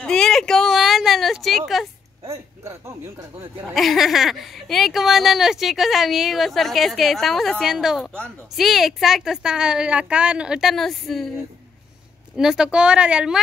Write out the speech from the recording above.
Miren cómo andan los chicos. Ey, un carretón, mira un carretón de tierra. Miren cómo andan los chicos, amigos, porque es que estamos haciendo... Sí, exacto, está acá, ahorita nos tocó hora de almuerzo.